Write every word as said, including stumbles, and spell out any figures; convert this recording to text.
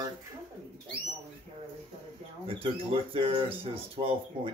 I took a look there, it says twelve point.